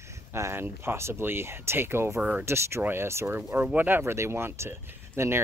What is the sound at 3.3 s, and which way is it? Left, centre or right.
Speech, right.